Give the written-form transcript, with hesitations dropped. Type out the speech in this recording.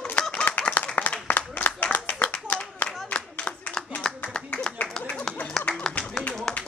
Руслан Сівков, Руслан Після закінчення академії ми його.